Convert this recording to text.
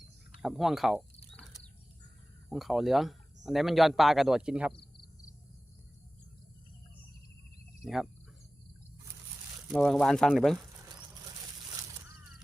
ครับห่วงเขา ห่วงเขาเหลืองอันไหนมันย้อนปลากระโดดกินครับ นี่ครับ มาเบิ่งวานฟังหน่อยเบิ่ง